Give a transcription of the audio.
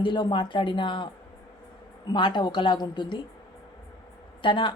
మందిలో మాట్లాడిన మాట ఒకలాగుంటుంది. తన.